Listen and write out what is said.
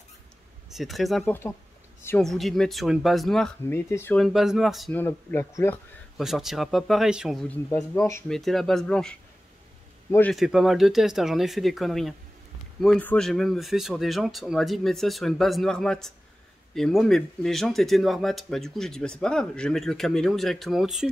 C'est très important. Si on vous dit de mettre sur une base noire, mettez sur une base noire, sinon la couleur ressortira pas pareil. Si on vous dit une base blanche, mettez la base blanche. Moi j'ai fait pas mal de tests, hein, j'en ai fait des conneries. Hein. Moi une fois j'ai même fait sur des jantes, on m'a dit de mettre ça sur une base noire mat. Et moi mes jantes étaient noires mat. Bah du coup j'ai dit bah c'est pas grave, je vais mettre le caméléon directement au-dessus.